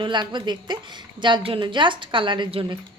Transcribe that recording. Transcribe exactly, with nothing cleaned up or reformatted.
লাগবে দেখতে, যার জন্য, জাস্ট কালারের জন্য।